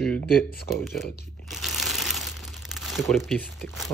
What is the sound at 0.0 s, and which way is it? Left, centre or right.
Speech, centre.